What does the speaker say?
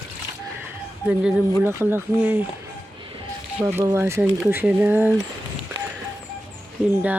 Ganda ng bulaklak niya eh. Babawasan ko siya ng yung.